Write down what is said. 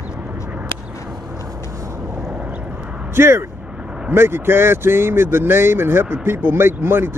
Jerry, Make It Cash Team is the name and helping people make money.